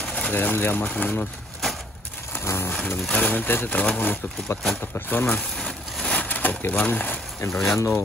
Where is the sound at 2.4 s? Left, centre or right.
Left.